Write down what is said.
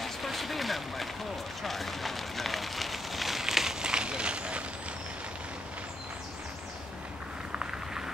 It's supposed to be a mountain bike course, track? No. You got a track.